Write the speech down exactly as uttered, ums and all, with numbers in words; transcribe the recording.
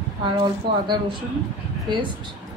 আর অল্প আদা রসুন পেস্ট।